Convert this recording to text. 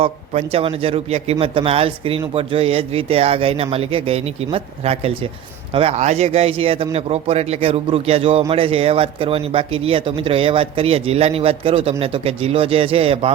55,000 રૂપિયા કિંમત તમે હાલ સ્ક્રીન ઉપર જોઈ એ જ રીતે આ ગાયના માલિકે ગાયની કિંમત રાખેલ છે. હવે આ જે ગાય છે એ તમને પ્રોપર એટલે કે રૂબરૂ ક્યાં જોવા મળે છે એ વાત કરવાની બાકી રહ્યા. તો મિત્રો, એ વાત કરીએ, જિલ્લાની વાત કરું તમને તો કે જિલ્લો જે છે એ ભાવ.